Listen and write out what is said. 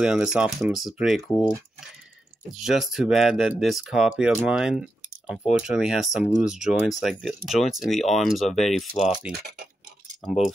On this Optimus is pretty cool. It's just too bad that this copy of mine unfortunately has some loose joints. Like the joints in the arms are very floppy on both.